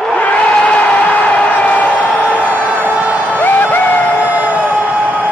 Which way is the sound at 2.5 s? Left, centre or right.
Right.